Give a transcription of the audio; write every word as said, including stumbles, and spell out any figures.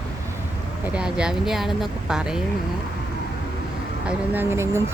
രാജാവിന്റെ ആണെന്നൊക്കെ പറയുന്നു. അവരൊന്നും അങ്ങനെയെങ്ങും.